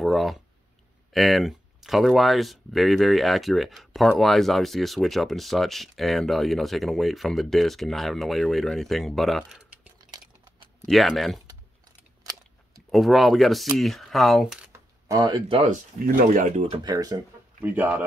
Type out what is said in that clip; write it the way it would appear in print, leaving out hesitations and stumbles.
Overall. And color-wise, very, very accurate. Part-wise, obviously a switch up and such, and, you know, taking away from the disc and not having the layer weight or anything. But, yeah, man. Overall, we got to see how it does. You know, we got to do a comparison. We got